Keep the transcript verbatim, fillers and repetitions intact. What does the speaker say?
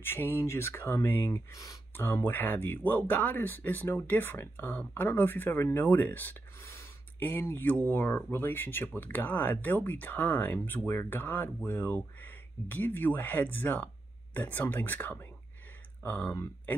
Change is coming, um, what have you. Well, God is, is no different. Um, I don't know if you've ever noticed in your relationship with God, there'll be times where God will give you a heads up that something's coming. Um, and